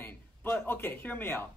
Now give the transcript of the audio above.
But okay, hear me out.